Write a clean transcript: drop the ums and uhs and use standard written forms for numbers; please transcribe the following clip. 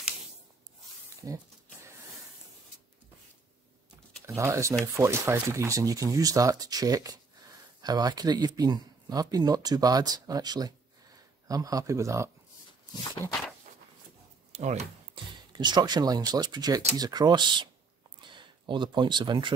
Okay. And that is now 45 degrees, and you can use that to check how accurate you've been. I've been not too bad, actually. I'm happy with that. Okay. Alright. Construction lines. Let's project these across all the points of interest.